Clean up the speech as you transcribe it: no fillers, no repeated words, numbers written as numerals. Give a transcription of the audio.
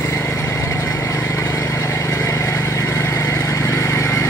(no speech)